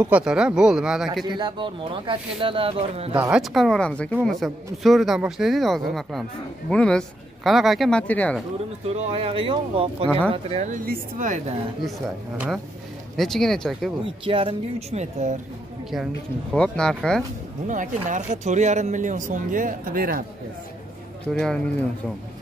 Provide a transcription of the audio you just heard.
Bu qator, ha, bo'ldi, manadan keting. Kachela bor, mono kachelalar bor mana. Давай chiqarib yuboramiz aka, bo'lmasa so'ridan boshlaylik, hozir nima qilamiz. Bunimiz qanaqa aka materiali? To'rimiz to'ri oyog'i yong'oq, qolgan materiali listvaydan. Listvay, aha. Nechiga necha aka bu? Bu 2,5 ga 3 metr. 2,5 ga 3 metr. Xo'p, narxi? Buni aka narxi 4,5 million so'mga qilib beramiz. 4,5 million so'm.